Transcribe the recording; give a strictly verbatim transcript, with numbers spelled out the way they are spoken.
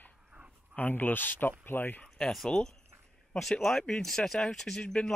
Anglers stop play. Ethel, what's it like being set out? Has it been